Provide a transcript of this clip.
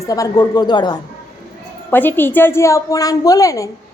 તમારે ગોળ ગોળ દોડવાનું. પછી ટીચર જે અપૂર્ણાંક બોલે ને.